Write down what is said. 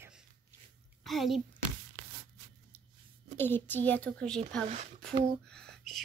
Allez. Et les petits gâteaux que j'ai pas beaucoup.